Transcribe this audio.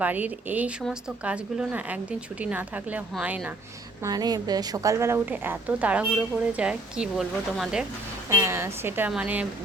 বাড়ির এই সমস্ত কাজগুলো না একদিন ছুটি না থাকলে হয় না। মানে সকালবেলা উঠে এত তাড়াহুড়ো পড়ে যায়, কি বলবো তোমাদের, সেটা মানে।